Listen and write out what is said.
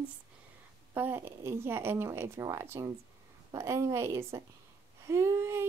But yeah, anyway, if you're watching. But anyway, it's like, who